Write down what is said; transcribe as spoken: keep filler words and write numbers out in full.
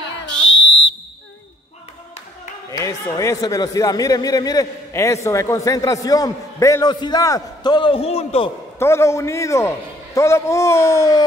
Eso, eso es velocidad. Mire, mire, mire. Eso es concentración, velocidad. Todo junto, todo unido, todo. ¡Uh!